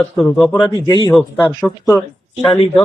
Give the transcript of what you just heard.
করুক, অপরাধী যেই হোক তার শক্তিশালী।